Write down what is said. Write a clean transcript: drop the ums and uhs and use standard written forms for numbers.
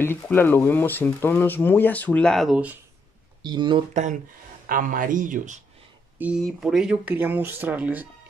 Película lo vemos en tonos muy azulados y no tan amarillos. Y por ello quería mostrarles.